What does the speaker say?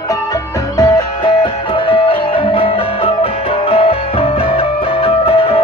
(no speech)